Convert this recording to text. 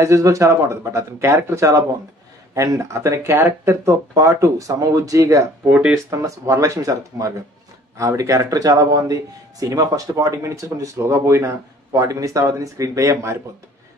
As usual చాలా బాగుంటుంది. But అతని క్యారెక్టర్ చాలా బాగుంది. అండ్ అతని క్యారెక్టర్తో పాటు సమవుజ్జిగా పోటీ ఇస్తున్న వరలక్ష్మి శరత్ కుమార్ గారు, ఆవిడ క్యారెక్టర్ చాలా బాగుంది. Cinema first 40 minutes కొంచెం స్లోగా పోయినా 40 మినిట్స్ తర్వాత స్క్రీన్ ప్లే మారిపోద్ది.